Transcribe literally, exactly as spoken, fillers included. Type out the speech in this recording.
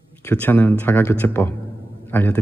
교체하는 자가교체법 알려드릴게요.